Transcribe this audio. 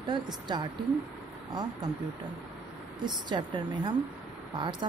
Starting a computer. इस chapter में हम पार्ट्स ऑफ